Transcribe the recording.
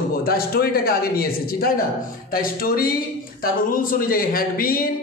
The স্টোরিটাকে আগে নিয়ে এসেছি, তাই না? তাই স্টোরি, তারপর রুলস অনুযায়ী হ্যাড বিন।